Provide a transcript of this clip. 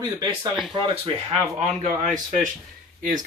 The best-selling products we have on Go Ice Fish is